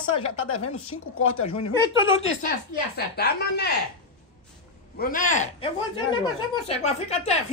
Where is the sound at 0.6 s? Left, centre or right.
Left.